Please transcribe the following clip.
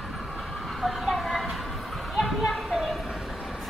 こちらは渋谷区役所です。